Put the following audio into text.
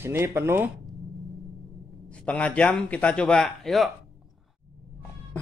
Ini penuh. Setengah jam kita coba. Yuk.